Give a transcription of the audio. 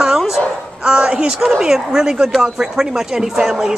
Pounds. He's going to be a really good dog for pretty much any family.